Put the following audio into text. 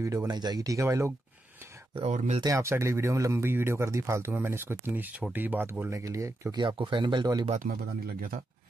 Video बनाई जाएगी, ठीक है भाई लोग। और मिलते हैं आपसे अगली वीडियो में। लंबी वीडियो कर दी फालतू में मैंने इसको इतनी छोटी बात बोलने के लिए, क्योंकि आपको फैन बेल्ट वाली बात मैं बताने लग गया था।